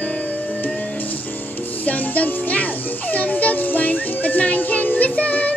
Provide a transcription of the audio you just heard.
Some dogs growl, some dogs whine, but mine can whistle.